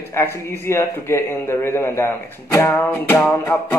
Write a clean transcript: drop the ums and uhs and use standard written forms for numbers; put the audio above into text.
It's actually easier to get in the rhythm and dynamics. Down, down, up,